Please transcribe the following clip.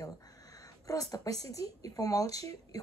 Просто посиди и помолчи, и.